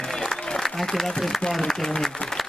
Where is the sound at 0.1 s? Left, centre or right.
Centre.